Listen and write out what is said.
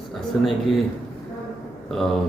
असं नाही की.